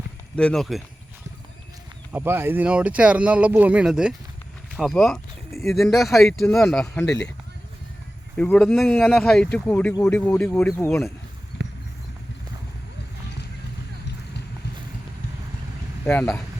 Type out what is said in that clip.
ഇതേ നോക്ക്. അപ്പോൾ ഇതിനോട് ചേർന്നുള്ള ഭൂമിയാണിത്. അപ്പോൾ ഇതിന്റെ ഹൈറ്റ് എന്ന് കണ്ടോ, കണ്ടില്ലേ? ഇവിടുന്ന് ഇങ്ങനെ ഹൈറ്റ് കൂടി കൂടി കൂടി കൂടി പോവാണ്. വേണ്ട.